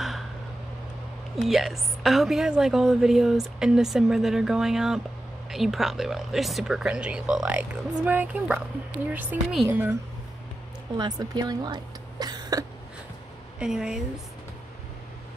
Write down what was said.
Yes. I hope you guys like all the videos in December that are going up. You probably won't. They're super cringy, but like, this is where I came from. You're seeing me in a less appealing light. Anyways.